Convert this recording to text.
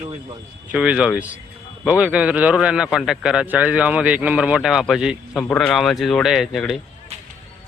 24-22. बघू शकता मित्र, जरूर यांना कॉन्टॅक्ट करा. 40 गावामध्ये एक नंबर मोठ्या मापाची संपूर्ण कामाची जोड आहे यांच्याकडे.